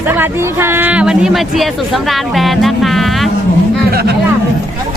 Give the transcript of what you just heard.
สวัสดีค่ะ วันนี้มาเชียร์สุขสำราญแบนด์นะคะ